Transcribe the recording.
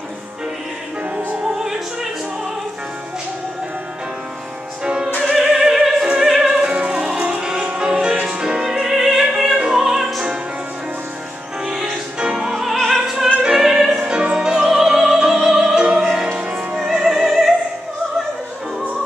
In orchards of gold.